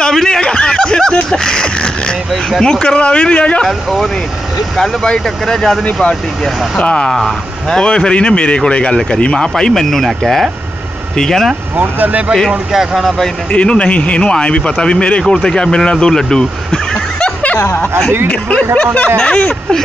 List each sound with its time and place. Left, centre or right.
0.0 s snicker: centre
0.4 s speech: centre
3.6 s speech: centre
6.8 s speech: left
7.1 s speech: centre
7.7 s speech: centre
11.7 s speech: right
12.4 s speech: centre
13.5 s speech: left
18.3 s speech: left